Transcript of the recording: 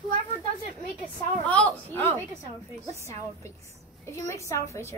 Whoever doesn't make a sour face. You didn't make a sour face. What's sour face? If you make sour face, you're